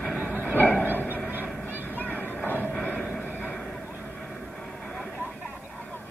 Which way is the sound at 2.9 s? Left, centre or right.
Centre.